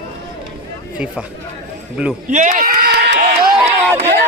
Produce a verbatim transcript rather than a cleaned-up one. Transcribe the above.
FIFA blue.